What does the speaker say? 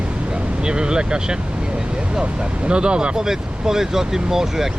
Nie wywleka się? Nie, nie, zostaw to. No dobra. Powiedz o tym morzu, jakie.